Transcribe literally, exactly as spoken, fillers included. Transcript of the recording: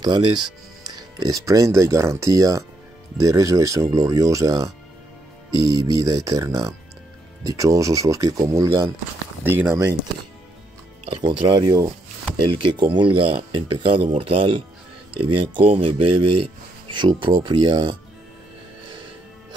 Mortales es prenda y garantía de resurrección gloriosa y vida eterna. Dichosos los que comulgan dignamente. Al contrario, el que comulga en pecado mortal, eh bien come, bebe su propia.